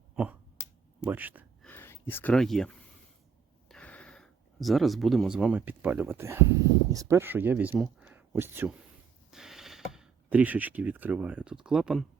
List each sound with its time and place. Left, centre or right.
1.0 s speech: centre
1.6 s speech: centre